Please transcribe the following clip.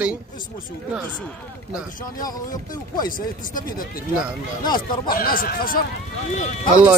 اسمه سوق. نعم. سوق. نعم. شلون ياخذ ويعطي وكويسة تستفيد التجار. نعم. ناس تربح ناس تخسر. الله.